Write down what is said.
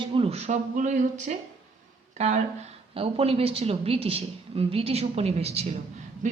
সবগুলোই হচ্ছে কার উপনিবেশ ছিল? ব্রিটিশ উপনিবেশ ছিল।